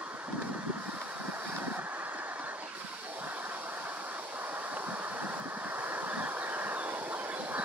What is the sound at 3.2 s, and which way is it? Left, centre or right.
Vehicle, right.